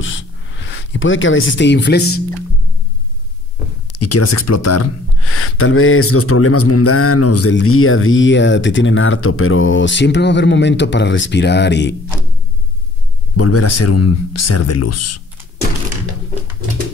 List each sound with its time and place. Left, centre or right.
0.0 s a sound: left
3.9 s speech: left
13.4 s speech: left